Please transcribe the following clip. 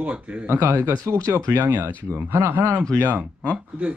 것 같아. 그러니까 수곡지가 불량이야 지금. 하나는 불량. 어? 근데.